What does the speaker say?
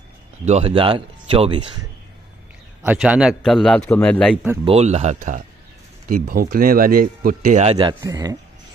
2024। अचानक कल रात को मैं लाइव पर बोल रहा था कि भौंकने वाले कुत्ते आ जाते हैं।